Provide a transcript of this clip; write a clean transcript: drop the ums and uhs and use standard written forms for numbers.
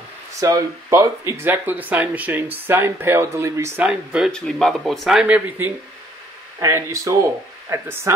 So both exactly the same machine, same power delivery, same virtually motherboard, same everything. And you saw at the